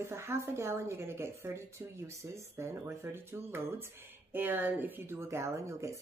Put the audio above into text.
With a half a gallon, you're going to get 32 uses then, or 32 loads. And if you do a gallon, you'll get